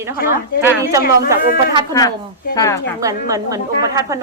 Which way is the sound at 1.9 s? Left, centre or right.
Centre.